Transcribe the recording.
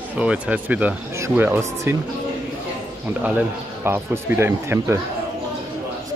So, jetzt heißt wieder Schuhe ausziehen und alle barfuß wieder im Tempel.